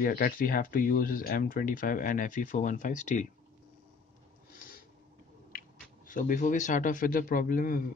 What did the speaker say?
That we have to use is M25 and Fe415 steel. So before we start off with the problem,